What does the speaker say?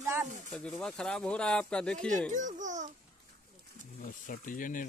तजुर्बा खराब हो रहा है आपका, देखिए। बस सटिए नहीं।